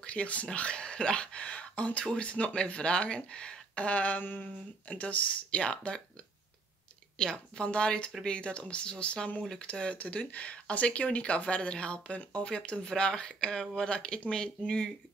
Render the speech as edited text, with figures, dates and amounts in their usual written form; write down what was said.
Heel snel graag antwoorden op mijn vragen. Dus ja, van daaruit probeer ik dat om zo snel mogelijk te doen. Als ik jou niet kan verder helpen, of je hebt een vraag waar dat ik mij nu